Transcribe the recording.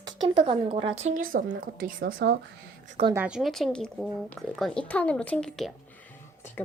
스키캠프 가는 거라 챙길 수 없는 것도 있어서 그건 나중에 챙기고 그건 2탄으로 챙길게요. 지금.